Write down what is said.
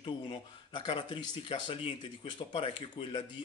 La caratteristica saliente di questo apparecchio è quella di